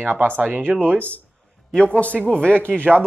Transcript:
A passagem de luz, e eu consigo ver aqui já do